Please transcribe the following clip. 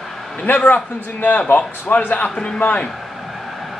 It never happens in their box. Why does it happen in mine?